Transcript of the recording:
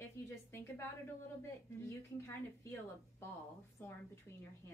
If you just think about it a little bit, you can kind of feel a ball form between your hands.